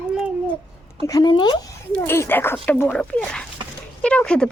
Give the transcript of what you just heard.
এখানে নেই। এই দেখো একটা বড় পেয়ারা, এটাও খেতে।